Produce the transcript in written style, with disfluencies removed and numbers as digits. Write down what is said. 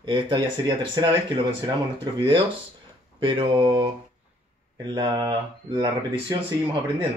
Esta ya sería tercera vez que lo mencionamos en nuestros videos, pero en la repetición seguimos aprendiendo.